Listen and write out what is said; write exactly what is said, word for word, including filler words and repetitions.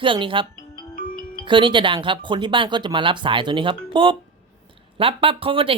เครื่องนี้ครับ เครื่องนี้จะดังครับ คนที่บ้านก็จะมารับสายตัวนี้ครับปุ๊บ รับปั๊บเขาก็จะ